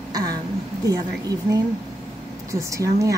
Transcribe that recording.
The other evening. Just hear me.